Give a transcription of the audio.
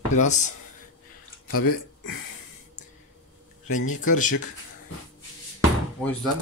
Biraz tabi rengi karışık. O yüzden.